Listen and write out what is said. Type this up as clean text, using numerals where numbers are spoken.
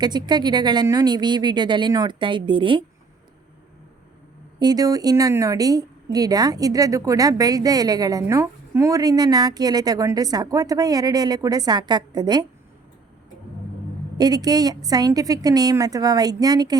ಚಿಕ್ಕ ಗಿಡಗಳನ್ನು ನೀವು ಈ ವಿಡಿಯೋದಲ್ಲಿ ನೋಡ್ತಾ ಇದ್ದೀರಿ. ಇದು ಇನ್ನೊಂದು ನೋಡಿ ಗಿಡ, ಇದರದ್ದು ಕೂಡ ಬೆಳೆದ ಎಲೆಗಳನ್ನು 3ರಿಂದ 4 ಎಲೆ ತಗೊಂಡ್ರೆ ಸಾಕು, ಅಥವಾ 2 ಎಲೆ ಕೂಡ ಸಾಕಾಗ್ತದೆ. ಇದಕ್ಕೆ ಸೈಂಟಿಫಿಕ್ ನೇಮ್ ಅಥವಾ ವೈಜ್ಞಾನಿಕ.